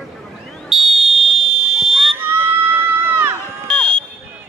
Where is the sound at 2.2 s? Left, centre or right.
Right.